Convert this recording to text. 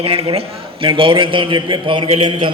కూడా నేను గౌరవిస్తామని చెప్పి పవన్ కళ్యాణ్.